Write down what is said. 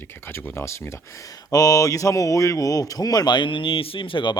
이렇게 가지고 나왔습니다. 235 519 정말 많이 쓰임새가.